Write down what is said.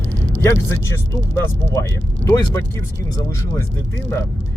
Як зачасту в нас буває, той з батьків, з ким залишилась дитина,